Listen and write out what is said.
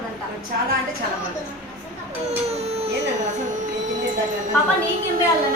చాలా అంటే చాలా బాగుంది. ఏంటండి రసం నేను తినేదాకా? పాప, నీకేం వేయాలి?